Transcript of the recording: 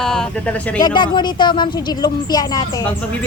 Magdadala si Reyno. Dagdag mo dito, Ma'am Shuji, lumpia natin. Magbibigay.